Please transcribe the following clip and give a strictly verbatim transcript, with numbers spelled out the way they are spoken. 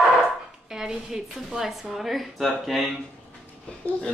Addie hates the fly swatter. What's up, gang?